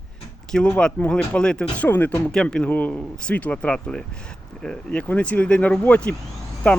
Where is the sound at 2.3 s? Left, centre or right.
Centre.